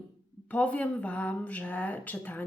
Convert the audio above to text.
Powiem Wam, że czytanie